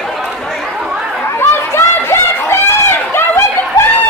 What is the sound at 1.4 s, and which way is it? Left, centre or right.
Run, left.